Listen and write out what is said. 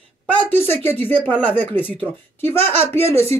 Pas tout ce que tu veux parler avec le citron. Tu vas appuyer le citron.